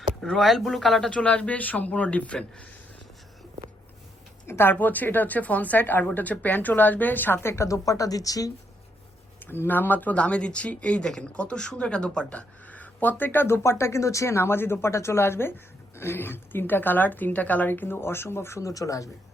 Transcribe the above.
Royal blue কালারটা চলে আসবে, সম্পূর্ণ ডিফারেন্ট। তারপর হচ্ছে এটা হচ্ছে ফ্রন্ট সাইড, আর ওটা হচ্ছে প্যান্ট চলে আসবে। সাথে একটা দোপাট্টা দিচ্ছি, নামমাত্র দামে দিচ্ছি। এই দেখেন কত সুন্দর একটা দোপাট্টা। প্রত্যেকটা দোপাট্টা কিন্তু হচ্ছে নামাজি দোপাট্টা চলে আসবে। তিনটা কালার, তিনটা কালারই কিন্তু অসম্ভব সুন্দর চলে আসবে।